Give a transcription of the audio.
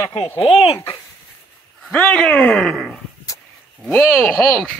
Hulk figure! Whoa, Hulk!